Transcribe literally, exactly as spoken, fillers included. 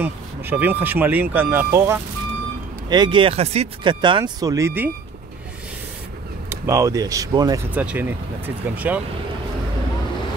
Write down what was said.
מושבים חשמליים כאן מאחורה. הגה יחסית קטן, סולידי. מה עוד יש? בואו נלך לצד שני, נציץ גם שם.